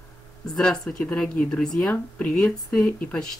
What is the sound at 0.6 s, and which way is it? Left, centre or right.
Speech, centre.